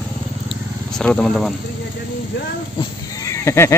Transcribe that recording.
Seru teman-teman.